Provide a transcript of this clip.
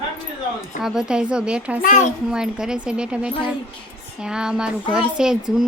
આ બધા જો બેઠા છે, હુંવાણ કરે છે બેઠા બેઠા. આ અમારું ઘર છે જૂનું.